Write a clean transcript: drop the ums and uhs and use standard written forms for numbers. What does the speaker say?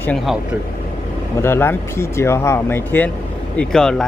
信号志，我们的蓝皮9号每天一个来。